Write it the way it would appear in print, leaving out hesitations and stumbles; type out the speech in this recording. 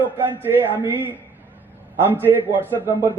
लोकांचे आम्ही आमचे एक व्हॉट्सअप नंबर.